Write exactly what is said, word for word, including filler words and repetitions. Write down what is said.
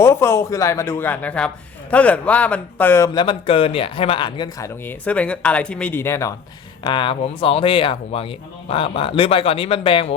Overflow คืออะไรมาดูกันนะครับ ถ้าเกิดว่ามันเติมแล้วมันเกินเนี่ยให้มาอ่านเงื่อนไขตรงนี้ ซึ่งเป็นอะไรที่ไม่ดีแน่นอน อ่าผมสองที่อ่าผมวางงี้มามาลืมไปก่อนนี้มันแบงผม